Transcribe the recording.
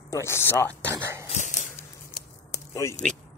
Oi saatana. Oi vittu.